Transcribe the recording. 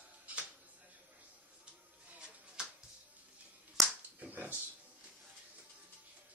And pass.